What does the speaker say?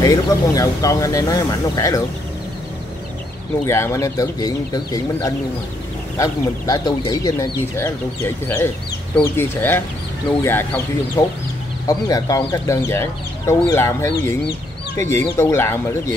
Thì lúc đó con gà con anh em nói mạnh nó khỏe được. Nuôi gà mà anh em tưởng chuyện mình in nhưng mà đã tôi chỉ cho anh em chia sẻ là tôi chia sẻ nuôi gà không sử dụng thuốc, ấm gà con cách đơn giản. Tôi làm theo cái diện của tôi làm mà cái diện.